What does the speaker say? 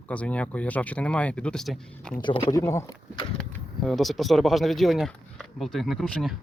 Показую, ніякої ржавчини немає, піддутості, нічого подібного. Досить просторе багажне відділення, болти не кручені.